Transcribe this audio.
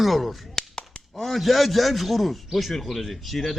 Olur. Aa gel genç horoz. Boş ver horozu. Şirede.